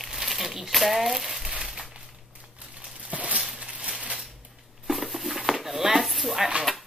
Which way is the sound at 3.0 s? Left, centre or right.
Right.